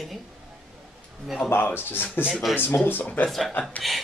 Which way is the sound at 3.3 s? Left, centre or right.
Centre.